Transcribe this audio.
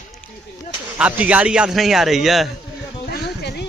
आपकी गाड़ी याद नहीं आ रही है?